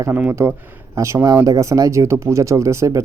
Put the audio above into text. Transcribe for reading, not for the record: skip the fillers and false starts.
দেখানোর মতো সময় আমাদের কাছে নাই, যেহেতু পূজা চলতেছে।